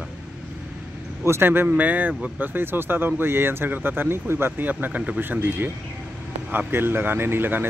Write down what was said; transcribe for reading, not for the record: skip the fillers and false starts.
उस टाइम पे मैं बस वही सोचता था, उनको यही आंसर करता था, नहीं कोई बात नहीं, अपना कंट्रीब्यूशन दीजिए, आपके लगाने नहीं लगाने।